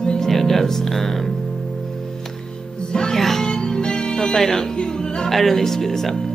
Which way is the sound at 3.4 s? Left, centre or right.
Centre.